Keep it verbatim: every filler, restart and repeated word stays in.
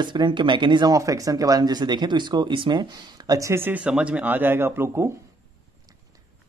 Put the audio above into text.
Aspirin के mechanism of action के बारे में जैसे देखें तो इसको इसमें अच्छे से समझ में आ जाएगा आप लोग को।